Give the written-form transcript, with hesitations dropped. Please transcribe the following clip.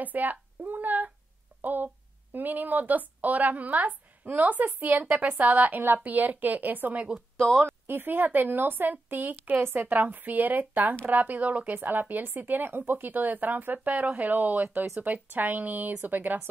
Sea una o mínimo 2 horas más. No se siente pesada en la piel, que eso me gustó. Y fíjate, no sentí que se transfiere tan rápido lo que es a la piel. Sí tiene un poquito de transfer, pero hello, estoy súper shiny, súper grasosa.